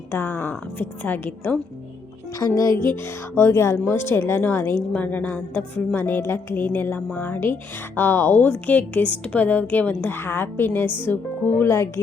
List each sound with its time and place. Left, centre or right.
0.1 s a woman's voice: left
2.4 s a woman's voice: left
4.9 s a woman's voice: left
6.0 s a woman's voice: left
11.6 s speech: left